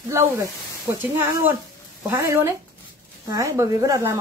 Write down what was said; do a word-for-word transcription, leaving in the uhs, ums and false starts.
lâu rồi, của chính hãng luôn, của hãng này luôn đấy. Đấy, bởi vì cái đợt làm.